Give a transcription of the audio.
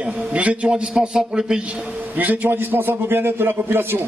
Nous étions indispensables pour le pays. Nous étions indispensables au bien-être de la population.